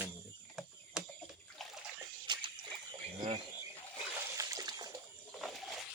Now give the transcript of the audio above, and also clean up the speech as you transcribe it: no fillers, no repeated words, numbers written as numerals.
Gitu. Nah.